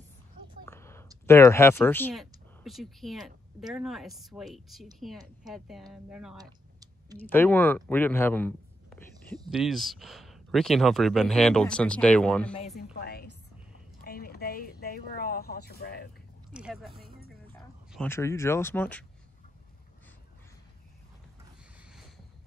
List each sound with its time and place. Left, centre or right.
0.7 s a sound: centre
1.2 s speech: centre
7.2 s speech: centre
12.5 s a woman's voice: centre
16.5 s speech: centre
21.7 s a sound: centre